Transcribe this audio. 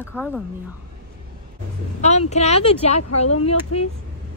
Jack Harlow meal. Can I have the Jack Harlow meal, please?